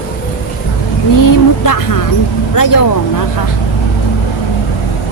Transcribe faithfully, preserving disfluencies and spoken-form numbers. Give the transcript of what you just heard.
นี่มุกดาหารระยองนะคะ